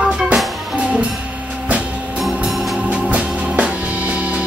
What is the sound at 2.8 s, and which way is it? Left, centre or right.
Music, right.